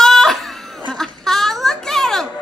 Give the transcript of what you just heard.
Oh, look at him.